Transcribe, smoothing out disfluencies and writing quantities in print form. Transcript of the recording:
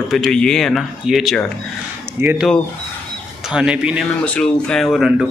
पे जो ये है ना, ये चार, ये तो खाने पीने में मसरूफ़ हैं और अंडों।